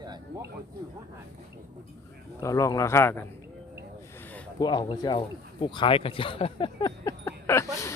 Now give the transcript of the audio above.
ต่อรองราคากัน ผู้เอาก็จะเอา ผู้ขายก็จะ